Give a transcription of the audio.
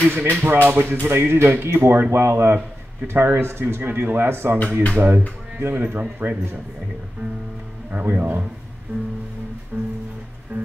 Do some improv, which is what I usually do on keyboard, while guitarist who's going to do the last song with me is dealing with a drunk friend or something, I hear. Aren't we all?